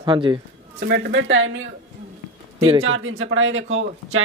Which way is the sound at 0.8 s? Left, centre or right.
Right.